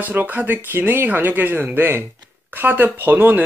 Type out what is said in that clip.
갈수록 카드 기능이 강력해지는데 카드 번호는